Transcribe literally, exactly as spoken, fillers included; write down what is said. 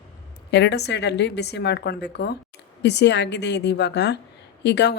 ಎರಡು ಸೈಡಲ್ಲಿ ಬಿಸಿ ಮಾಡ್ಕೊಳ್ಬೇಕು. ಬಿಸಿ ಆಗಿದೆ ಇದು ಇವಾಗ. ಈಗ.